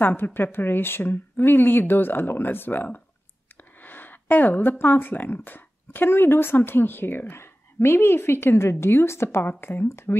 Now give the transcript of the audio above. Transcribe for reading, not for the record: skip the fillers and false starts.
Sample preparation, we leave those alone as well. L, the pathlength. Can we do something here? Maybe if we can reduce the path length, we